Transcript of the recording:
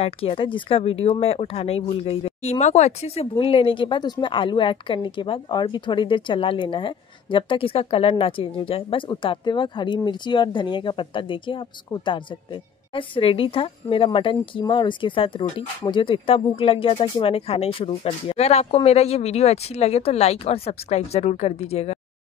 Add किया था, जिसका वीडियो मैं उठाना ही भूल गई थी। कीमा को अच्छे से भून लेने के बाद उसमें आलू ऐड करने के बाद और भी थोड़ी देर चला लेना है जब तक इसका कलर ना चेंज हो जाए। बस उतारते वक्त हरी मिर्ची और धनिया का पत्ता देके आप उसको उतार सकते हैं। बस रेडी था मेरा मटन कीमा और उसके साथ रोटी। मुझे तो इतना भूख लग गया था कि मैंने खाना ही शुरू कर दिया। अगर आपको मेरा ये वीडियो अच्छी लगे तो लाइक और सब्सक्राइब ज़रूर कर दीजिएगा।